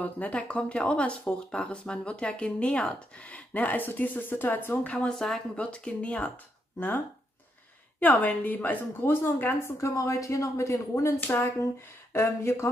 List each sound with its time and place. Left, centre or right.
0.0 s speech: left
5.1 s speech: centre
5.6 s speech: left
8.0 s a woman's voice: left
9.8 s speech: left
11.1 s speech: left
12.1 s speech: left